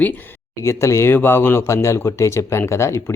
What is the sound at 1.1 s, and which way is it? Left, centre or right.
Speech, left.